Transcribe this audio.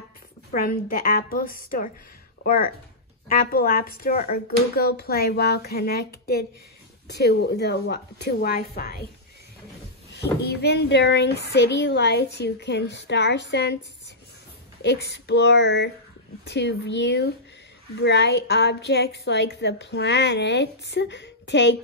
From the Apple Store or Apple App Store or Google Play while connected to Wi-Fi. Even during city lights, you can StarSense Explorer to view bright objects like the planets. Take